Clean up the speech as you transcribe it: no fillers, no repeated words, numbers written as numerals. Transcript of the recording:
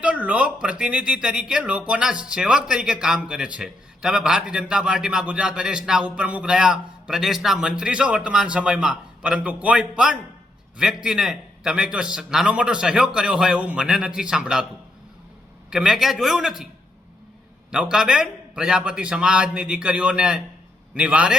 તો લોક પ્રતિનિધિ તરીકે, લોકોના સેવક તરીકે કામ કરે છે. તમે ભારતીય જનતા પાર્ટીમાં ગુજરાત પ્રદેશના ઉપપ્રમુખ રહ્યા, પ્રદેશના મંત્રી છો વર્તમાન સમયમાં, પરંતુ કોઈ પણ વ્યક્તિને તમે તો નાનો મોટો સહયોગ કર્યો હોય એવું મને નથી સાંભળાતું કે મેં ક્યાં જોયું નથી. નૌકાબેન પ્રજાપતિ સમાજની દીકરીઓને નિવારે.